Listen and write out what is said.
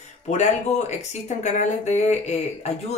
Por algo existen canales de ayuda.